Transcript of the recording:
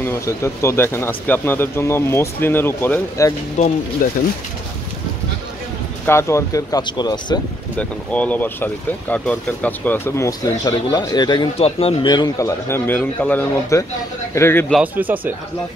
তো দেখেন আজকে আপনাদের জন্য মসলিনের উপরে একদম দেখেন কাটওয়ার্কের কাজ করা আছে। দেখেন অল ওভার শাড়িতে কাটওয়ার্কের কাজ করা আছে মসলিন শাড়িগুলা। এটা কিন্তু আপনার মেরুন কালার, হ্যাঁ মেরুন কালারের মধ্যে। এটা কি ব্লাউজ পিস আছে?